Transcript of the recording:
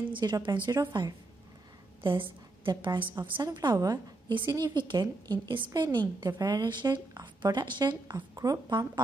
0.05. Thus, the price of sunflower is significant in explaining the variation of production of crude palm oil.